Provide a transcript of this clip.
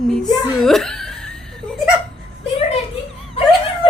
Misu.